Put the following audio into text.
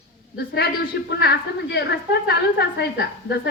दुसऱ्या दिवशी पुन्हा असं म्हणजे रस्ता चालूच असायचा जसं.